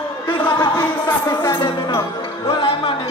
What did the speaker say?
Big up the peace officer them, you know. Well, I man.